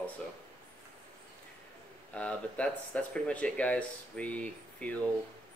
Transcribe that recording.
Also. But that's pretty much it, guys. We feel